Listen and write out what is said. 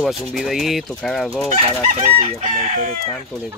Voy a hacer un videíto cada 2, cada 3 días, como a ustedes tanto les